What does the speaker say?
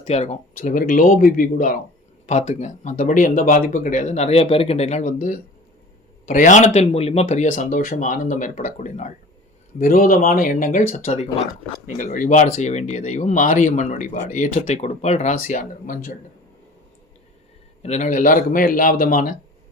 இருக்கும். சில பேருக்கு லோ பிபி கூட ஆகும், பார்த்துங்க. மற்றபடி எந்த பாதிப்பும் கிடையாது. நிறைய பேருக்கு இன்றைய நாள் வந்து பிரயாணத்தின் மூலியமாக பெரிய சந்தோஷம், ஆனந்தம் ஏற்படக்கூடிய நாள். விரோதமான எண்ணங்கள் சற்று அதிகமாக இருக்கும். நீங்கள் வழிபாடு செய்ய வேண்டிய தெய்வம் மாரியம்மன் வழிபாடு ஏற்றத்தை கொடுப்பால். ராசியானர் மஞ்சள். இந்த நாள் எல்லாருக்குமே எல்லா விதமான